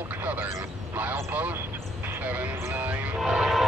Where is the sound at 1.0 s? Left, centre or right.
Right.